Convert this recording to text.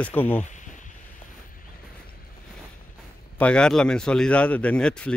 Es como pagar la mensualidad de Netflix.